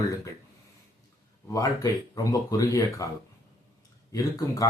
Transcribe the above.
கொள்ளுங்கள். வாழ்க்கை ரொம்ப குறுகிய காலம். இருக்கும்.